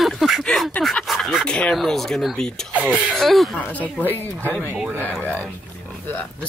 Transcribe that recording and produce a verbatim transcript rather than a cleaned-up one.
Your camera's gonna be toast. I was like, what are you doing? I'm bored out of my mind, to be honest.